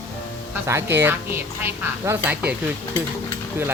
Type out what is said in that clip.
สาเกต สาเกตใช่ค่ะ แล้วสาเกตคืออะไร